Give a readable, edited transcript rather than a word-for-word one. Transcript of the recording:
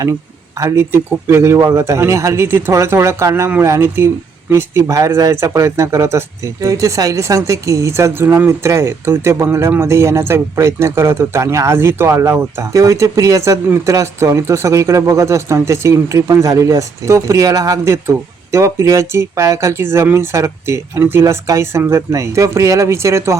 आणि हल्ली ती खूप वेगळी वागत आहे आणि हल्ली ती थोड्या थोड्या कारणामुळे आणि ती नुसती बाहेर जायचा प्रयत्न करत असते. तेव्हा इथे सायली सांगते की हिचा जुना मित्र आहे, तो इथे बंगल्यामध्ये येण्याचा प्रयत्न करत होता आणि आजही तो आला होता. तेव्हा इथे प्रियाचा मित्र असतो आणि तो सगळीकडे बघत असतो आणि त्याची एंट्री पण झालेली असते. तो प्रियाला हाक देतो तेव्हा प्रियाची पायाखालची जमीन सरकते आणि तिला काही समजत नाही. तेव्हा प्रियाला विचारतो.